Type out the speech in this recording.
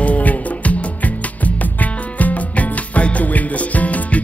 We will fight you in the street.